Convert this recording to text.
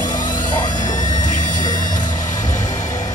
I'm your DJ.